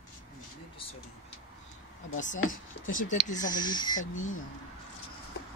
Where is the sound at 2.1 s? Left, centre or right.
Left.